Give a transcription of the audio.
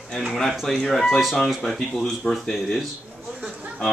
And when I play here, I play songs by people whose birthday it is.